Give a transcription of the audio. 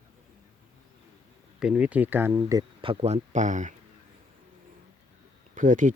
เป็นวิธีการเด็ดผักหวานป่า เพื่อที่